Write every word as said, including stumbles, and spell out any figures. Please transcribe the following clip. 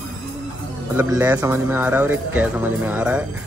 मतलब ले समझ में आ रहा है और एक क्या समझ में आ रहा है।